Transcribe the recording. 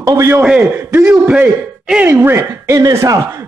Over your head? Do you pay any rent in this house?